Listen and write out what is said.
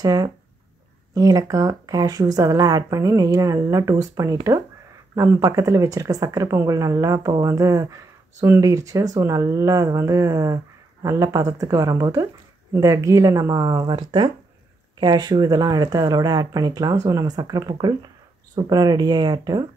ஏலக்காய், கேஷ்யூஸ் அதெல்லாம் ஆட் பண்ணி நெய்யில் நல்லா டோஸ்ட் பண்ணிவிட்டு நம்ம பக்கத்தில் வச்சுருக்க சர்க்கரை பொங்கல் நல்லா இப்போ வந்து சுண்டிருச்சு. ஸோ நல்லா அது வந்து நல்ல பதத்துக்கு வரும்போது இந்த கீயில் நம்ம வறுத்த கேஷ்யூ இதெல்லாம் எடுத்து அதோட ஆட் பண்ணிக்கலாம். ஸோ நம்ம சர்க்கரை பொங்கல் சூப்பராக ரெடி ஆகிட்டு.